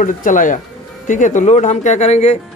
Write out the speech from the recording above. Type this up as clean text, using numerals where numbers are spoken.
चलाया, ठीक है। तो लोड हम क्या करेंगे,